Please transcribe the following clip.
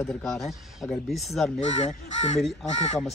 दरकार हैं। अगर 20,000 मिल जाएँ तो मेरी आंखों का।